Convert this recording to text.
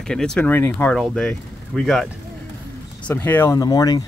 And it's been raining hard all day. We got some hail in the morning.